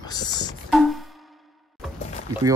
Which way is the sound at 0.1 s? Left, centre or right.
Centre.